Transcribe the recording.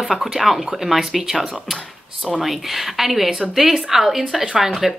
If I cut it out, I'm cutting my speech out as well. So annoying. Anyway, so this, I'll insert a try on clip.